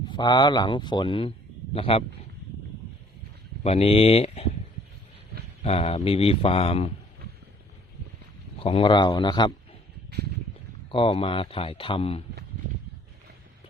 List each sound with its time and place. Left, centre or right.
0.0 s a man's voice: centre
3.6 s speech: left
5.6 s speech: left
8.5 s a man's voice: centre
10.9 s speech: centre